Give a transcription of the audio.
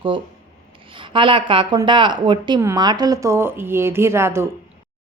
అలా కాకుండా ఒట్టి మాటలతో ఏదీ రాదు.